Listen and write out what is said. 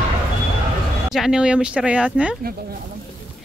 رجعنا ويا مشترياتنا.